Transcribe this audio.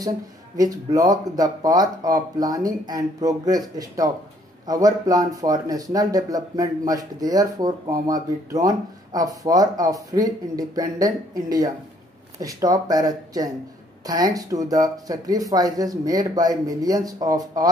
Which block the path of planning and progress. Stop. Our plan for national development must therefore, comma, be drawn up for a free independent India. Stop para change. Thanks to the sacrifices made by millions of